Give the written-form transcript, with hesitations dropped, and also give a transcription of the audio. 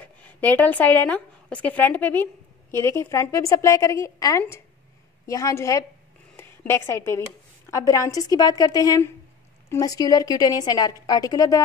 Lateral side है ना, उसके फ्रंट पे भी, ये देखें फ्रंट पे भी सप्लाई करेगी एंड यहाँ जो है बैक साइड पे भी। अब ब्रांचेस की बात करते हैं, muscular, cutaneous and articular.